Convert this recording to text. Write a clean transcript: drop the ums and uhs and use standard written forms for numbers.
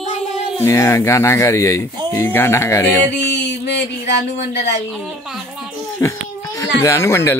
गाना गा रही है, ये गाना गा रही है। तेरी मेरी रानू मंडल आई। रानू मंडल।